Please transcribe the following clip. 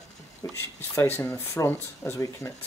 which is facing the front as we connect.